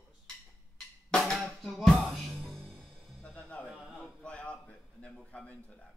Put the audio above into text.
You have to wash. No, we'll play our bit and then we'll come into that.